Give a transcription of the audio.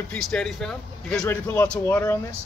Piece Daddy found? You guys ready to put lots of water on this?